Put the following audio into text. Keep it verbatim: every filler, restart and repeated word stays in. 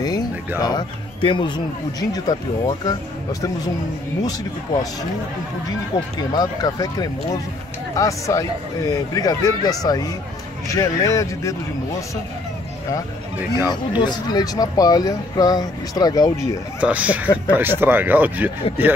Legal. Tá? Temos um pudim de tapioca, nós temos um mousse de cupuaçu, um pudim de coco queimado, café cremoso, açaí, é, brigadeiro de açaí, geleia de dedo de moça, tá? Legal. E o doce de leite na palha para estragar o dia. Tá, para estragar o dia. E